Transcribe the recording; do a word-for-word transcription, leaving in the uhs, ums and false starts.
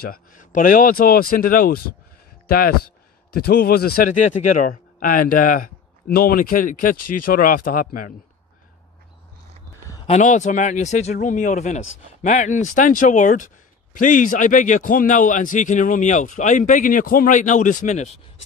But I also sent it out that the two of us have set a date together and uh, no one can catch each other off the hop, Martin. And also, Martin, you said you'll run me out of Ennis. Martin, stand your word. Please, I beg you, come now and see can you run me out. I'm begging you, come right now this minute.